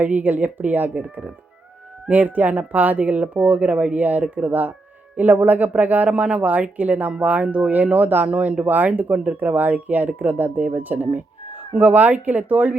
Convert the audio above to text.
வழிகள் எப்படியாக இருக்கிறது? நேர்த்தியான பாதைகளில் போகிற வழியாக இருக்கிறதா? இல்லை உலக பிரகாரமான வாழ்க்கையில் நாம் வாழ்ந்தோம் ஏனோ தானோ என்று வாழ்ந்து கொண்டிருக்கிற வாழ்க்கையாக இருக்கிறதா? தேவஜனமே, உங்கள் வாழ்க்கையில் தோல்வி.